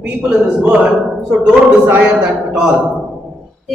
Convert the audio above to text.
People in this world, so don't desire that at all.